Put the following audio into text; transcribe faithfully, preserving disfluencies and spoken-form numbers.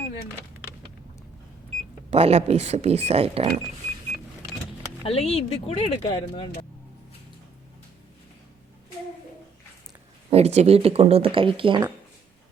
പല പീസ് പീസായിട്ടാണ്. അല്ലെങ്കിൽ ഇത് കൂടി എടുക്കായിരുന്നു കണ്ടോ. മേടിച്ച് വീട്ടിൽ കൊണ്ടുവന്ന് കഴിക്കുകയാണ്.